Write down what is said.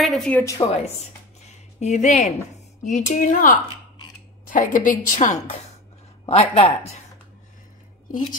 Of your choice. You do not take a big chunk like that. You